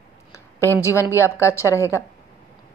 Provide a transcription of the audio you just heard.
प्रेम जीवन भी आपका अच्छा रहेगा।